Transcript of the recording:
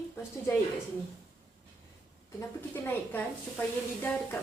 Lepas tu jahit kat sini. Kenapa kita naikkan? Supaya lidah dekat